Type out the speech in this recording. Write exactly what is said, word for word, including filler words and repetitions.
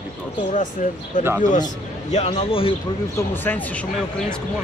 Ото, власне, переб'ю вас. Я аналогію провів в тому сенсі, що ми українську мову.